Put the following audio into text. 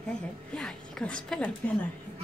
Hè, hè? Ja, je kan spellen. Ik ben er.